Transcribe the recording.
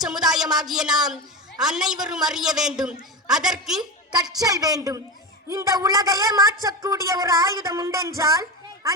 சமுதாயமாகிய நாம் அனைவரும் அறிய வேண்டும். அதற்கு கற்றல் வேண்டும். இந்த உலகையே மாற்றக்கூடிய ஒரு ஆயுதம் உண்டென்றால்.